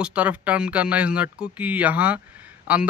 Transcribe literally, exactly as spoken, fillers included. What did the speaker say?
उस तरफ टर्न करना है इस नट को कि यहाँ अंदर।